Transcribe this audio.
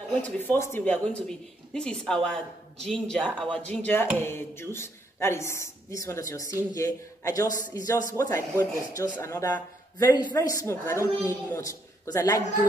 Going to be first thing we are going to be, this is our ginger juice. That is this one that you're seeing here. It's just what I bought was just another very, very small, because I don't need much, because I like doing.